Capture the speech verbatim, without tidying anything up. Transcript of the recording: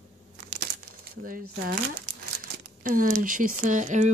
So there's that. And she sent everyone.